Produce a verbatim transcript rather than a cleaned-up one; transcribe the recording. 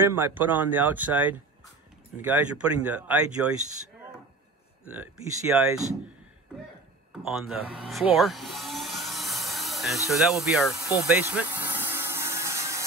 Trim I put on the outside, and the guys are putting the I-joists, the B C Is, on the floor. And so that will be our full basement.